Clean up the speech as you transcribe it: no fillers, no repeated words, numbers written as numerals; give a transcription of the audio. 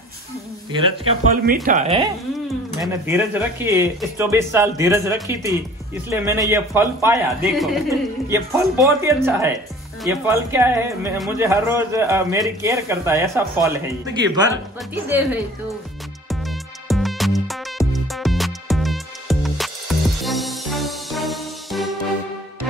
धीरज का फल मीठा है। मैंने धीरज रखी, इस 24 साल धीरज रखी थी, इसलिए मैंने ये फल पाया। देखो ये फल बहुत ही अच्छा है। ये फल क्या है, मुझे हर रोज मेरी केयर करता है, ऐसा फल है ये। जिंदगी भर पति देव है तो।